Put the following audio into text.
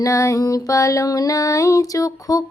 নাই পালং নাই চক্ষু।